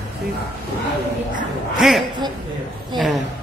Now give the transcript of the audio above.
เทพ